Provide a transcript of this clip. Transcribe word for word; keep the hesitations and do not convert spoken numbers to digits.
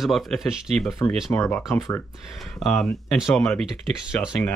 About efficiency, but for me it's more about comfort. Um, and so I'm gonna be discussing that.